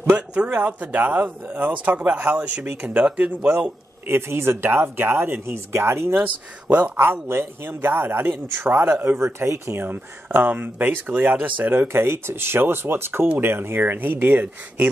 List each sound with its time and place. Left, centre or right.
0.1 s speech: right
3.1 s speech: centre
4.1 s speech: right
5.7 s speech: right
6.1 s speech: right
11.9 s speech: right